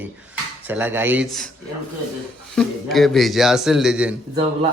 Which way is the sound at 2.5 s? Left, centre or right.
Centre.